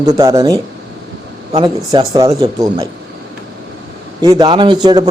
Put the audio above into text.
పొందుతారని మనకి శాస్త్రాలు చెప్తూ ఉన్నాయి. ఈ దానం ఇచ్చేటప్పుడు.